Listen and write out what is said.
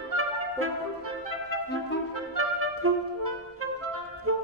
(no speech)